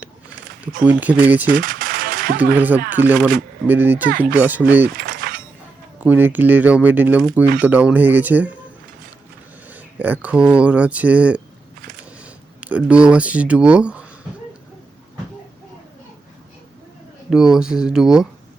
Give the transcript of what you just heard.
তো কুইন খেপে গেছে, কিন্তু এখানে সব কিল আমার মেরে নিচ্ছে, কিন্তু আসলে কুইনের কিল এটাও মেরে নিলাম। কুইন তো ডাউন হয়ে গেছে। এখন আছে duo versus duo, duo versus duo.